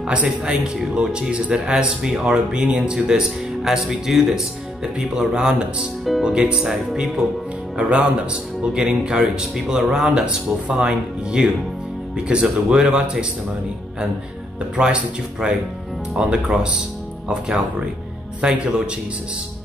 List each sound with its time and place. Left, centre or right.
0.0 s a man's voice: centre
7.7 s a man's voice: centre
14.8 s speech: right
18.4 s a man's voice: centre